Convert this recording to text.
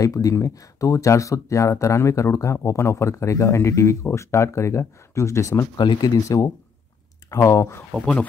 दिन में, तो 493 करोड़ का ओपन ऑफर करेगा एनडीटीवी को, स्टार्ट करेगा ट्यूसडे से, मतलब कल के दिन से वो ओपन ऑफर।